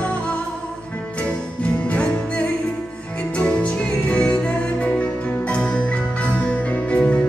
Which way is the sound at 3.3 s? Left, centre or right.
Centre.